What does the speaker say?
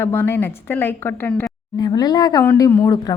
బాగున్నాయి. నచ్చితే లైక్ కొట్టండి. నెమలిలాగా ఉండి మూడు.